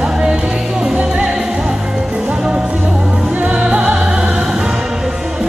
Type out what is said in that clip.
Amigos de mesa, de la noche a la mañana.